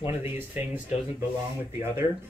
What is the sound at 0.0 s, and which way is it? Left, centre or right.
Speech, centre.